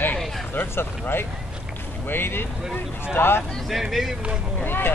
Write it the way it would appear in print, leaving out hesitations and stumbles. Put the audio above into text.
Hey, learned something, right? You waited, you stopped, Sammy, maybe even one more.